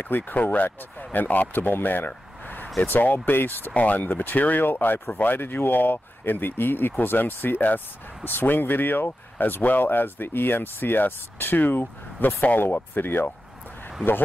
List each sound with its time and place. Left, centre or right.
0.0 s speech: left